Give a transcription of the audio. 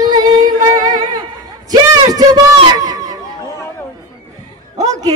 Cheers to bar. Okay.